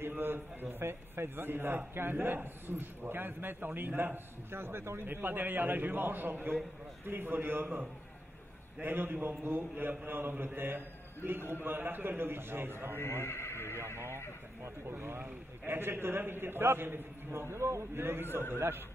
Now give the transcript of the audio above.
Faites 15 mètres, 15 mètres en ligne. 15 mètres en ligne. Et pas derrière la jument. Grand champion, Trifolium, gagnant du Bango et après en Angleterre, les groupes 1, l'Arkle Novice Chase, rappelez-vous. Légèrement, pas trop grave. Et à Cheltenham, il était troisième, effectivement, du Novice Hurdle. Lâche.